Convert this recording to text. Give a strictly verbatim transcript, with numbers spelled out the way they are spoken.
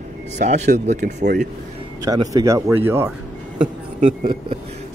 Sasha's looking for you, trying to figure out where you are.